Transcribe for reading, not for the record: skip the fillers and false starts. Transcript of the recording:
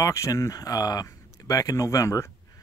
Auction back in November.